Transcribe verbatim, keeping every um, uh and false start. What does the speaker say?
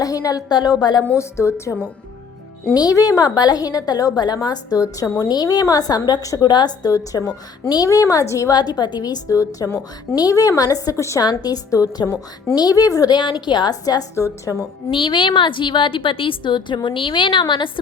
బలహీనతలో బలము స్తోత్రము. నీవే మా బలహీనతలో బలమా స్తోత్రము. నీవే మా సంరక్షకుడా స్తోత్రము. నీవే మా జీవాధిపతివి స్తోత్రము. నీవే మనస్సుకు శాంతి స్తోత్రము. నీవే హృదయానికి ఆశ స్తోత్రము. నీవే మా జీవాధిపతి స్తోత్రము. నీవే నా మనస్సు.